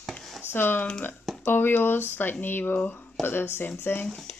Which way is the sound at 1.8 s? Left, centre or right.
Left.